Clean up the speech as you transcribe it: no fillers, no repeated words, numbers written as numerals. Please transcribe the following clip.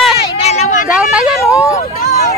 Down na yan, oh.